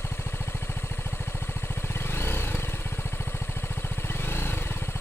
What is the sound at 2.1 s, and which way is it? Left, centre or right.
Vehicle, left.